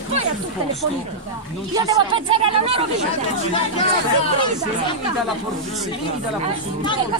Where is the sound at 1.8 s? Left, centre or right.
Centre.